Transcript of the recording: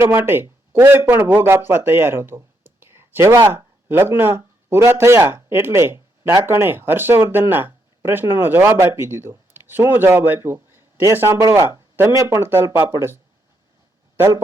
માટે કોઈ પણ ભોગ આપવા તૈયાર હતો. જેવા લગ્ન પૂરા થયા એટલે ડાકણે હર્ષવર્ધનના પ્રશ્નનો જવાબ આપી દીધો. શું જવાબ આપ્યો તે સાંભળવા તમે પણ તલપાપડ.